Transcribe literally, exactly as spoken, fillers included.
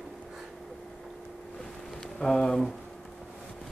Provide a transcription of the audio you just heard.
Um,